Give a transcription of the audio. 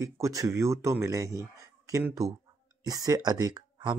कि कुछ व्यू तो मिले ही, किंतु इससे अधिक हम।